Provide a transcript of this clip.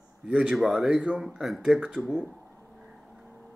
Yecibu aleykum en tektubu.